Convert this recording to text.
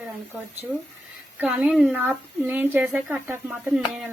అనుకోవచ్చు, కానీ నేను చేసే కట్టాకు మాత్రం నేను.